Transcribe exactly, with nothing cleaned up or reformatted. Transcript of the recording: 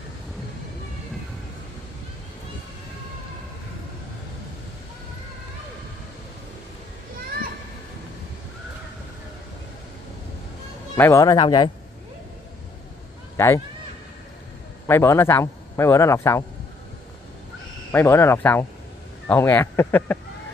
Mấy bữa nó xong vậy? Chạy. Mấy bữa nó xong, mấy bữa nó lọc xong. Mấy bữa nó lọc xong. Ồ, không nghe.